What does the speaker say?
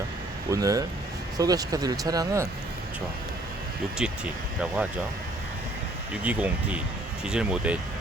오늘 소개시켜드릴 차량은 6GT라고 하죠. 620D 디젤 모델.